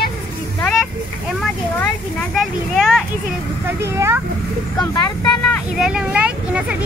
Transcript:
Suscriptores, hemos llegado al final del video y si les gustó el video, compártanlo y denle un like y no se olviden.